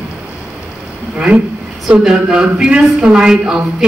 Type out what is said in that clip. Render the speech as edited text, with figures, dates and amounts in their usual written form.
Right? So the previous slide of